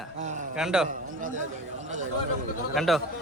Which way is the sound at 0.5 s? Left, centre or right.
Centre.